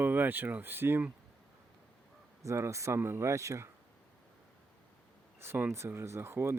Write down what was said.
Вечора всім. Зараз саме вечір. Сонце вже заходить.